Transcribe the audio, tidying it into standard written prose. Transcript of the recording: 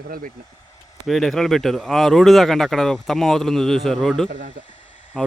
ఎకరాలు పెట్టిన. 7 ఎకరాలు పెట్టారు. ఆ రోడ్డు దాకా అంటే అక్కడ తమ్మ అవతల ఉంది చూసారు రోడ్డు. అక్కడ దాకా. ఆ.